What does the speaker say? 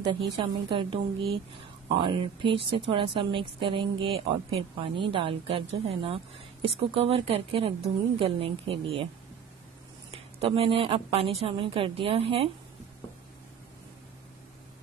दही शामिल कर दूंगी और फिर से थोड़ा सा मिक्स करेंगे और फिर पानी डालकर जो है ना इसको कवर करके रख दूंगी गलने के लिए। तो मैंने अब पानी शामिल कर दिया है।